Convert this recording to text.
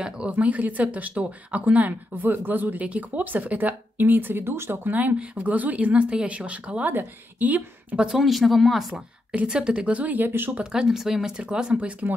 В моих рецептах, что окунаем в глазурь для кейк-попсов, это имеется в виду, что окунаем в глазурь из настоящего шоколада и подсолнечного масла. Рецепт этой глазури я пишу под каждым своим мастер-классом по эскимо.